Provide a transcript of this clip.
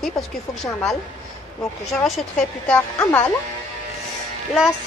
Parce qu'il faut que j'ai un mâle. Donc je rachèterai plus tard un mâle. Là,